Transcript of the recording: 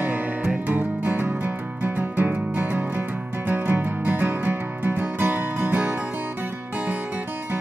And.